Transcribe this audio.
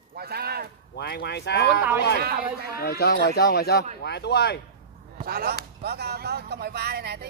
Ngoài xa. Ngoài xa. Ngoài xa, ngoài xa, ngoài xa. Ngoài Tú ơi. Xa lắm. Có ngoài va đây nè.